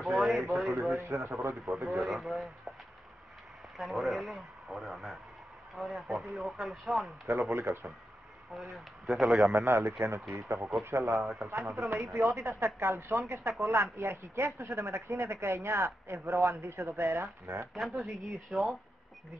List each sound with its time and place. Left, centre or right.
0.0 s a sound: centre
0.7 s speech: right
1.9 s speech: centre
3.7 s speech: centre
7.2 s speech: right
8.7 s speech: centre
9.3 s speech: right
17.7 s speech: centre
18.0 s speech: right
18.5 s speech: centre